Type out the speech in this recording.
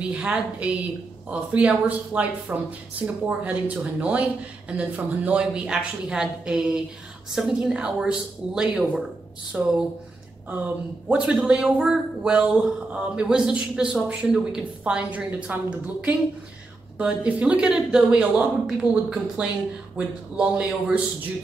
We had a 3 hours flight from Singapore heading to Hanoi, and then from Hanoi we actually had a 17 hours layover. So what's with the layover? Well, it was the cheapest option that we could find during the time of the booking. But if you look at it the way a lot of people would complain with long layovers due